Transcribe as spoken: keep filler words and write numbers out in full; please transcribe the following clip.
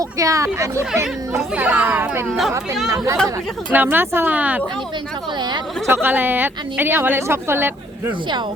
กอย่าง อันนี้เป็นสลัดเป็นแบบว่าเป็นน้ำราดสลัด น้ำราดสลัด อันนี้เป็นช็อกโกแลต ช็อกโกแลต อันนี้ อันนี้เอาอะไรช็อกโกแลต เฉียว。